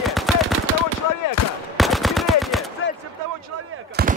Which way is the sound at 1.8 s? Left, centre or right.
Centre.